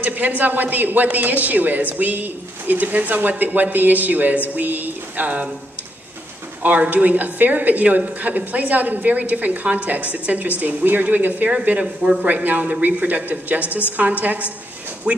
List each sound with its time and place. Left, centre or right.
0.0 s a woman's voice: right
6.6 s a woman's voice: right